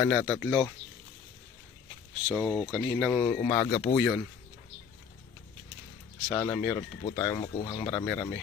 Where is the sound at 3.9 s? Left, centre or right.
Centre.